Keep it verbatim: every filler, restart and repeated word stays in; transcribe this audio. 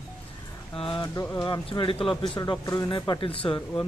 अ, डॉ- आमचे medical officer doctor Vinay Patil sir व.